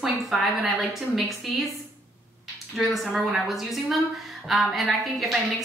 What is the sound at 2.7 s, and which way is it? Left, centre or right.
A woman's voice, centre.